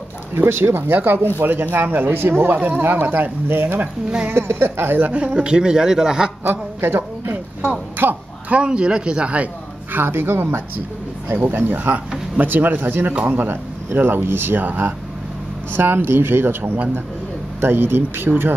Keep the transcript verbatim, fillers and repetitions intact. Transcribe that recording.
如果小朋友交功課咧就啱嘅，老師唔好話佢唔啱啊，但係唔靚啊嘛。唔靚啊。係啦，個巧妙就喺呢度啦嚇。好，繼續。 O K，湯。湯湯字咧，其實係下邊嗰個密字係好緊要嚇。密字我哋頭先都講過啦，亦都留意事項嚇。三點水就重溫啦，第二點飄出去。